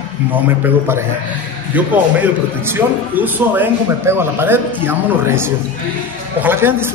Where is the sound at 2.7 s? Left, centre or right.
Centre.